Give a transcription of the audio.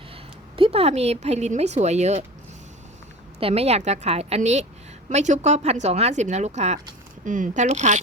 พี่ปามีไพลินไม่สวยเยอะ แต่ไม่อยากจะขาย อันนี้ไม่ชุบก็1,250นะลูกค้า ถ้าลูกค้า